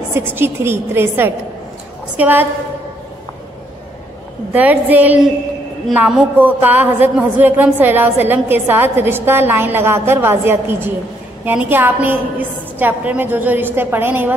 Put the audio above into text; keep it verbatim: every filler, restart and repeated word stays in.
Sixty three, तिरसठ। उसके बाद दर्ज ज़ैल नामों को का हज़रत हुज़ूर अकरम सल्लल्लाहु अलैहि वसल्लम के साथ रिश्ता लाइन लगाकर वाज़ेह कीजिए। यानी कि आपने इस चैप्टर में जो जो रिश्ते पढ़े नहीं।